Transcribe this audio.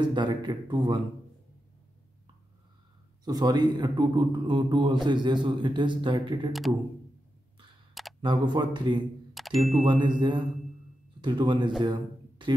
Is directed to 1. So sorry, 2 to 2 also is there, so it is directed at 2. Now go for 3. 3 to 1 is there, so 3 to 1 is there. 3.